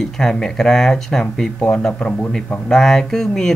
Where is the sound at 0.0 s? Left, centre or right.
Centre.